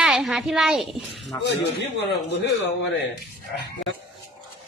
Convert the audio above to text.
หาที่ไล่ อยู่ที่มันมือเราเนี่ย